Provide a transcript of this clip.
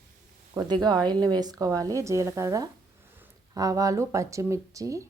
కొద్దిగా ఆయిల్ని వేసుకోవాలి. జీలకర్ర, ఆవాలు, పచ్చిమిర్చి.